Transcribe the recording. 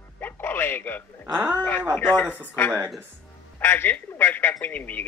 Uma colega, né? Ah, eu adoro essas colegas. A gente não vai ficar com inimiga.